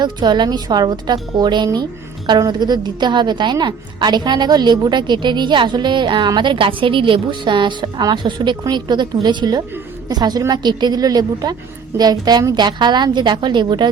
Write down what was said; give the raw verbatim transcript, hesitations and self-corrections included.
চলো আমি শরবতটা করে নিই, কারণ ওদেরকে তো দিতে হবে, তাই না? আর এখানে দেখো লেবুটা কেটে দিয়েছে। আসলে আমাদের গাছেরই লেবু, আমার শ্বশুর এক্ষুনি একটু আগে তুলেছিল, তো শাশুড়ি মা কেটে দিল লেবুটা, তাই আমি দেখালাম যে দেখো লেবুটা।